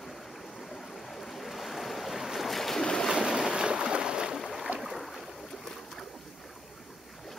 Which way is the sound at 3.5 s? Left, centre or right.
Right.